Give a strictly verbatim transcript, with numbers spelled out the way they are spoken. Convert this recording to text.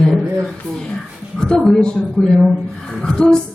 Хто вишивкою, хтось.